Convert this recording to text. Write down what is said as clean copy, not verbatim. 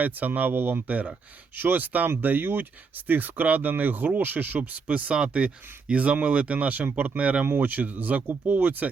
На волонтерах. Щось там дають з тих вкрадених грошей, щоб списати і замилити нашим партнерам очі, закуповуються.